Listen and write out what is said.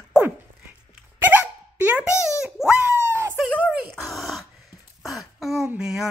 Oh, BRB! Woo! Sayori! Oh, man.